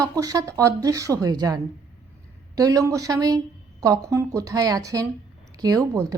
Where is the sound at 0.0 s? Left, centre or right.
Centre.